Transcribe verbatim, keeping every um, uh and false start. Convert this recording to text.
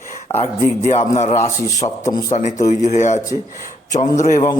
একদিক দিয়ে আপনার রাশি সপ্তম স্থানে তৈরি হয়ে আছে চন্দ্র এবং।